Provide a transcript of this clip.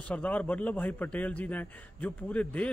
सरदार वल्लभ भाई पटेल जी ने जो पूरे देश।